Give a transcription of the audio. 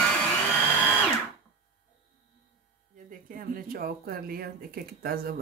ये देखिए हमने चॉप कर लिया, देखिए कितना।